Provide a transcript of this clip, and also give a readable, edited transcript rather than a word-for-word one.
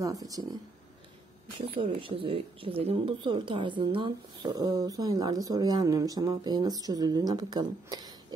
A seçeneği. Şu soruyu çözelim. Bu soru tarzından son yıllarda soru gelmiyormuş ama nasıl çözüldüğüne bakalım.